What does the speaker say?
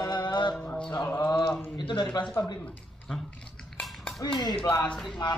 Masya Allah. Itu dari plastik apa beli, Mas? Hah? Wih, plastik.